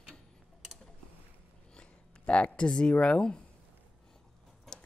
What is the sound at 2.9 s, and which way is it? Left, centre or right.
Speech, left.